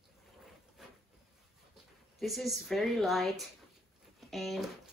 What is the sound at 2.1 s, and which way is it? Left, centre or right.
A woman's voice, centre.